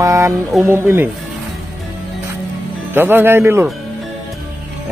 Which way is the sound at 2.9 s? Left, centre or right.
Centre.